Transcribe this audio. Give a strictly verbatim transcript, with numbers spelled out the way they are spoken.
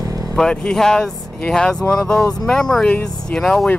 But he has he has one of those memories, you know, we've